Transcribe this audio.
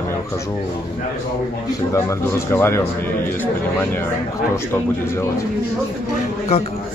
Я ухожу, всегда на льду разговариваем, и есть понимание, кто что будет делать. Как?